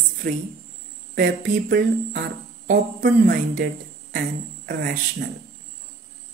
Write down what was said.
Free, where people are open-minded and rational.